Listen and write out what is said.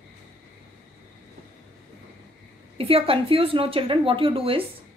If you are confused, no children, what you do is,